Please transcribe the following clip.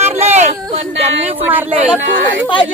मारले, त्यांनीच मारले.